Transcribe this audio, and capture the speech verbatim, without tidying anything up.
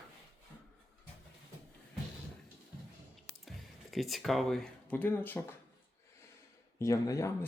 Такий цікавий будиночок є в наявності.